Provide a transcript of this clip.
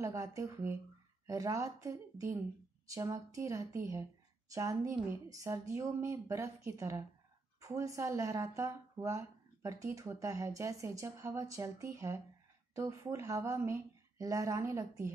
लगाते हुए रात दिन चमकती रहती है। चांदनी में, सर्दियों में बर्फ की तरह फूल सा लहराता हुआ प्रतीत होता है। जैसे जब हवा चलती है तो फूल हवा में लहराने लगती है।